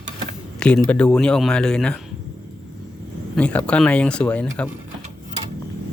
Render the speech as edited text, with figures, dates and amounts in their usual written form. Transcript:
กลิ่นประดูนี่ออกมาเลยนะ นี่ครับข้างในยังสวยนะครับ